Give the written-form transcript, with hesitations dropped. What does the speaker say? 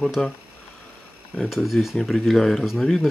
Года. Это здесь не определяя разновидность.